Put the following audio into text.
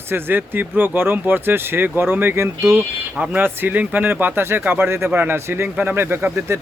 যে তীব্র গরম পড়ছে সে গরমে কিন্তু আপনার সিলিং ফ্যানের বাতাসে কাভার দিতে পারে না। সিলিং ফ্যান আপনি ব্যাকআপ দিতে।